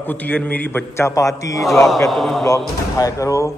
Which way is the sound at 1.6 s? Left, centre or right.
Centre.